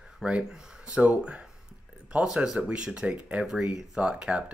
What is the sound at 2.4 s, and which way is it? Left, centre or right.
Speech, centre.